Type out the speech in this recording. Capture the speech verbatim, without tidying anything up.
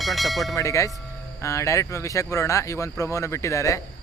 Support ಮಾಡಿ guys. Direct ವಿಷಯಕ್ಕೆ ಬರೋಣ. ಈಗ ಒಂದು ಪ್ರೊಮೋನ ಬಿಟ್ಟಿದ್ದಾರೆ.